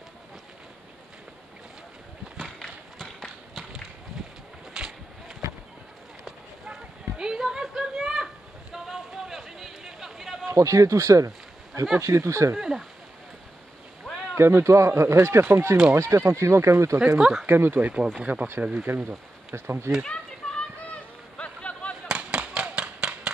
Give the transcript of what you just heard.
Et il en reste combien? Je crois qu'il est tout seul. Je crois qu'il est tout seul. Calme-toi, respire tranquillement, calme-toi, calme-toi, calme-toi, pour faire partir la vue, calme-toi. Reste tranquille.